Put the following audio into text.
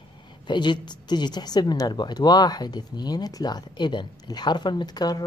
فاجي تجي تحسب من البعد 1 2 3، إذا الحرف المتكرر.